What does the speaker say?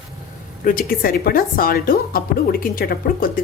రుచికి సరిపడా సాల్ట్. అప్పుడు ఉడికించేటప్పుడు కొద్దిగా.